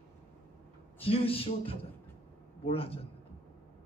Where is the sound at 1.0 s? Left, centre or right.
Centre.